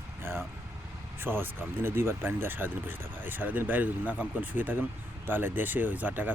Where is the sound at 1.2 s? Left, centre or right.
Right.